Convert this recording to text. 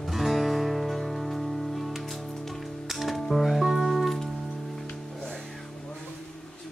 All right. All right. 1, 2.